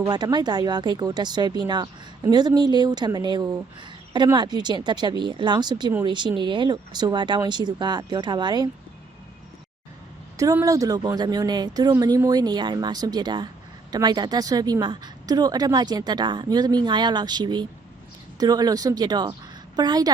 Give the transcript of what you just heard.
ပါတမိုက်တာရွာဂိတ်ကိုတက်ဆွဲပြီးနောက်အမျိုးသမီး၄ဦးထက်မနည်းကိုအဓမ္မပြုကျင့်တပ်ဖြတ်ပြီးအလောင်းစွန့်ပစ်မှုတွေရှိနေတယ်လို့အဆိုပါတာဝန်ရှိသူကပြောထားပါတယ်။သူတို့မလုပ်သလိုပုံစံမျိုးနဲ့သူတို့မနီးမဝေးနေရာတွေမှာစွန့်ပစ်တာတမိုက်တာတက်ဆွဲပြီးမှသူတို့အဓမ္မကျင့်တက်တာအမျိုးသမီး9ယောက်လောက်ရှိပြီ။သူတို့အဲ့လိုစွန့်ပစ်တော့ပရဟိတ